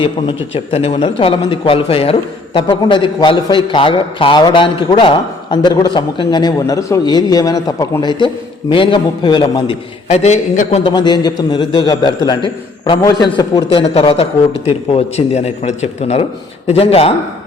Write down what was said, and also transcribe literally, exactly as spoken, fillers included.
ఎప్పటి నుంచో చెప్తూనే ఉన్నారు. చాలామంది క్వాలిఫై అయ్యారు. తప్పకుండా అది క్వాలిఫై కాగ కావడానికి కూడా అందరు కూడా సముఖంగానే ఉన్నారు. సో ఏది ఏమైనా తప్పకుండా అయితే మెయిన్గా ముప్పై వేల మంది. అయితే ఇంకా కొంతమంది ఏం చెప్తున్నారు నిరుద్యోగ అభ్యర్థులు అంటే, ప్రమోషన్స్ పూర్తయిన తర్వాత కోర్టు తీర్పు వచ్చింది అనేటువంటి చెప్తున్నారు. నిజంగా.